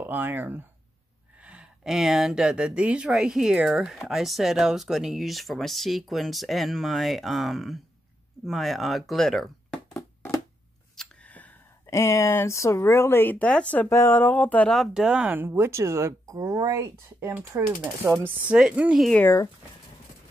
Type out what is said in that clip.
Iron. And these right here, I said I was going to use for my sequins and my glitter. And so really, that's about all that I've done, which is a great improvement. So I'm sitting here.